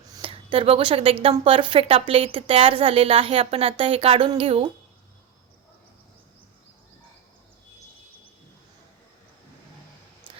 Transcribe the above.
तर बघू शकता एकदम परफेक्ट आपले इथे तयार झालेलं आहे. आपण आता हे काढून घेऊ.